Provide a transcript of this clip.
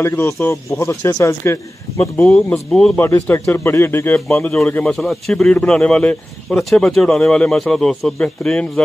मालिक दोस्तों बहुत अच्छे साइज़ के मजबूत बॉडी स्ट्रक्चर, बड़ी हड्डी के, बंद जोड़ के माशाल्लाह अच्छी ब्रीड बनाने वाले और अच्छे बच्चे उड़ाने वाले माशाल्लाह दोस्तों बेहतरीन।